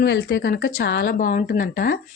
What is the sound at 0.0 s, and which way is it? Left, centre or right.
Speech, left.